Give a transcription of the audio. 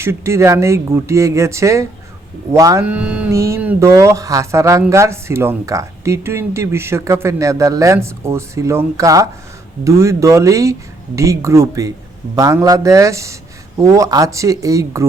61 রানেই গুটিয়ে গেছে ওয়ানিন্দু হাসারাঙ্গার শ্রীলঙ্কা। টি-20 বিশ্বকাপে নেদারল্যান্ডস ও শ্রীলঙ্কা দুই দলই ডি গ্রুপে, বাংলাদেশও আছে এই গ্রুপে।